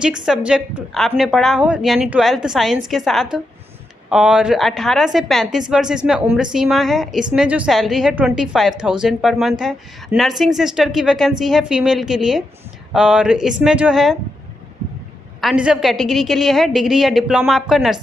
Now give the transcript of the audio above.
Physics subject आपने पढ़ा हो, यानी 12th science के साथ, और 18 से 35 वर्ष इसमें उम्र सीमा है। इसमें जो सैलरी है 25,000 पर मंथ है। नर्सिंग सिस्टर की वैकेंसी है फीमेल के लिए और इसमें जो है अनरिजर्व कैटेगरी के लिए है। डिग्री या डिप्लोमा आपका।